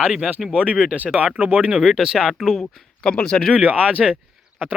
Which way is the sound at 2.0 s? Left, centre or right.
Centre.